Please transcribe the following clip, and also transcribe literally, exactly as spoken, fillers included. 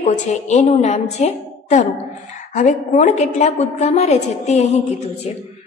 છે એનું નામ છે તરુ. હવે કોણ કેટલા કૂદકા મારે છે તે અહીં કીધું છે.